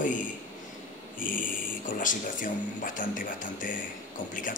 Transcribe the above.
Y con la situación bastante, bastante complicada.